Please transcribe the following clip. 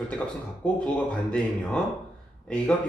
절대값은 같고 부호가 반대이며 A가 B.